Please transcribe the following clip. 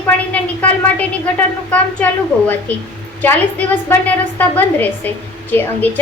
પાણીના નિકાલ માટેની ગટરનું કામ ચાલુ હોવાથી 40 દિવસ બંને રસ્તા બંધ રહેશે, જે અંગે.